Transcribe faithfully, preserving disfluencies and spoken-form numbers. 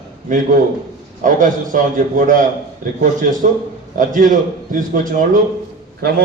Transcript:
మీకు అవకాశం ఇస్తామని చెప్పి కూడా రిక్వెస్ట్ చేస్తూ, అర్జీలు తీసుకొచ్చిన వాళ్ళు క్రమం.